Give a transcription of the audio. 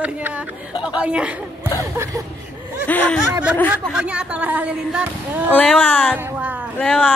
Pokoknya subscribernya pokoknya Atta Halilintar lewat. Lewat. Lewat.